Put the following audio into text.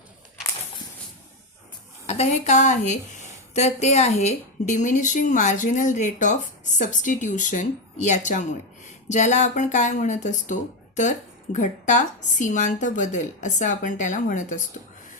आता हे का आहे? तर ते आहे diminishing marginal rate of substitution याच्यामुळे, ज्याला आपण काय म्हणत असतो? तर घटता सीमांत बदल असं आपण त्याला म्हणत असतो.